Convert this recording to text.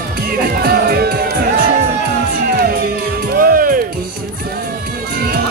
依然停留在这空气里。